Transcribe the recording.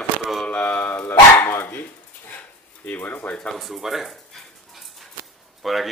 Nosotros la tenemos aquí y bueno, pues está con su pareja. Por aquí.